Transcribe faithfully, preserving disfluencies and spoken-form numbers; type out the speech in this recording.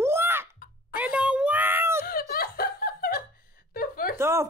What in the world? The first. The